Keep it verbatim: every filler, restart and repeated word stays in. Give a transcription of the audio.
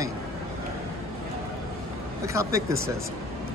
Look how thick this is.